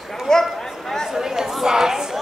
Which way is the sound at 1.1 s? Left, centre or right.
Centre.